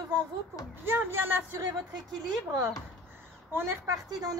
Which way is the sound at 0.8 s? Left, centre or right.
Right.